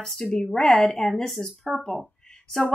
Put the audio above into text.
To be red, and this is purple. So